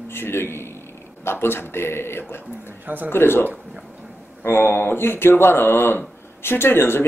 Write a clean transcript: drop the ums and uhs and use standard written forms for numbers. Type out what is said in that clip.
실력이 나쁜 상태였고요. 향상되지 그래서 못했군요. 이 결과는 실제 연습이.